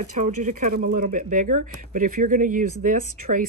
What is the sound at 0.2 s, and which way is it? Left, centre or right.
Speech, right.